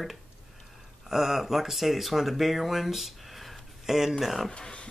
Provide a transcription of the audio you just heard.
Like I said, it's one of the bigger ones, and